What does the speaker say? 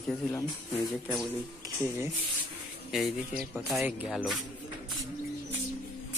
গেছিলাম, এই যে কেবলই খেয়ে এইদিকে কোথায় গেল।